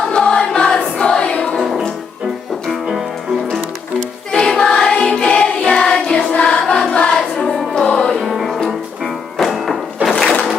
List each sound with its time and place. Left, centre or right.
0.1 s choir: centre
1.5 s music: centre
4.3 s music: centre
6.3 s choir: left
7.1 s music: centre
10.1 s a sound: centre